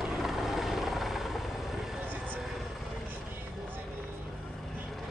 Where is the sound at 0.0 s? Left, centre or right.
Centre.